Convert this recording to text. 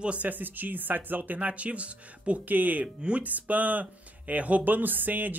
Você assistir em sites alternativos, porque muito spam, roubando senha de